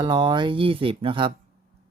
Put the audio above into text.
120 นะครับ